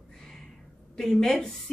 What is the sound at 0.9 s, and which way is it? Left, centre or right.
Speech, centre.